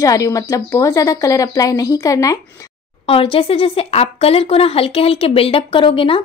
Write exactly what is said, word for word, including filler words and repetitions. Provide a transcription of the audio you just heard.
जा रही हूँ, मतलब बहुत ज़्यादा कलर अप्लाई नहीं करना है। और जैसे जैसे आप कलर को ना हल्के हल्के बिल्डअप करोगे ना।